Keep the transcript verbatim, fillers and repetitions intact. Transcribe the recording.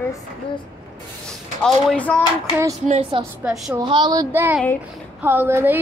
Christmas. Always on Christmas, a special holiday. Holiday.